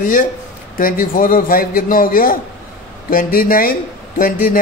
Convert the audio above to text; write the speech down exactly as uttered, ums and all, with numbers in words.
ये twenty four और five कितना हो गया? Twenty nine, twenty nine.